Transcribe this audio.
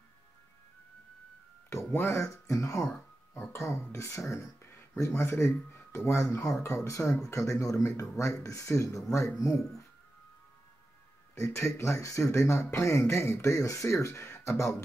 The wise in heart are called discerning. The reason why I say the wise in heart are called discerning because they know to make the right decision, the right move. They take life serious. They're not playing games. They are serious about